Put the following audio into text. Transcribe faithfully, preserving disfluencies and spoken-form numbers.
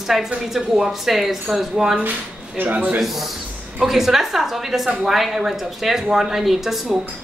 Time for me to go upstairs because one, it was... Okay, so let's start off with this of why I went upstairs. One, I need to smoke.